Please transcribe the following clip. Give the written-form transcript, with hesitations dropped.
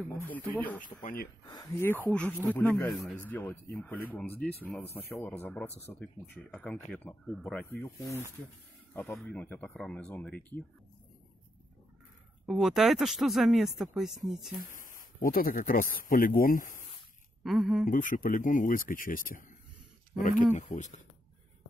Но в том-то и дело, чтобы они, ей хуже чтобы легально сделать им полигон здесь, им надо сначала разобраться с этой кучей, а конкретно убрать ее полностью, отодвинуть от охранной зоны реки. Вот, а это что за место, поясните? Вот это как раз полигон, бывший полигон воинской части, ракетных войск.